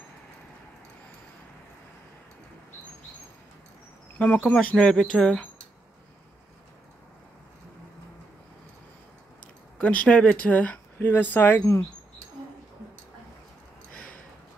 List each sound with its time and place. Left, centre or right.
4.2 s speech: left
9.8 s speech: centre
13.9 s a sound: centre